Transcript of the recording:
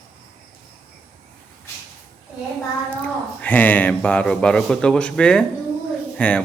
12। হ্যাঁ, 12। 12 কত বসবে? হ্যাঁ।